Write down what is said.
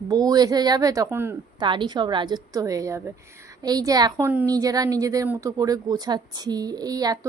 বউ এসে যাবে, তখন তারই সব রাজত্ব হয়ে যাবে। এই যে এখন নিজেরা নিজেদের মতো করে গোছাচ্ছি, এই এত।